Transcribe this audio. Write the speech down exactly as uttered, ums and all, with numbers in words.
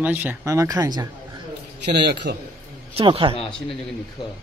慢选，慢慢看一下。现在要刻，这么快？啊，现在就给你刻了。